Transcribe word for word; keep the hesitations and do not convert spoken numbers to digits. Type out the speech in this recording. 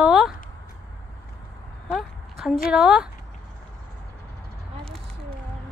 어? 간지러워? 아저씨.